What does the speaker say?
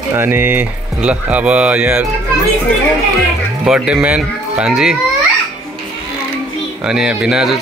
अनि ल अब यहाँ बर्थडे म्यान भान्जी, अनि यहाँ भिनाजु।